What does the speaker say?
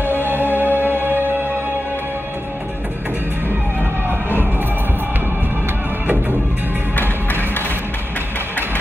(no speech)